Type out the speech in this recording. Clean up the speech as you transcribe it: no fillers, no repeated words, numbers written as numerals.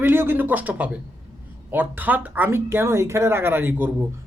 ফ্যামিলিও কিন্তু কষ্ট পাবে। অর্থাৎ আমি কেন এখানে রাগারাগি করব।